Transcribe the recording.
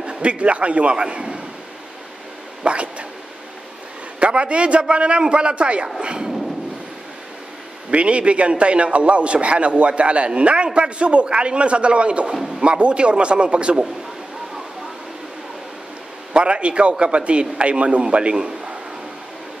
Bigla kang yumaman. Bakit? Kapatid sa pananampalataya, binibigyan tayo ng Allah subhanahu wa ta'ala ng pagsubok, alin man sa dalawang ito, mabuti or masamang pagsubok, para ikaw, kapatid, ay manumbaling.